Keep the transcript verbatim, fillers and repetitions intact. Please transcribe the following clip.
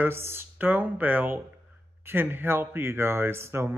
Stone Belt can help you guys no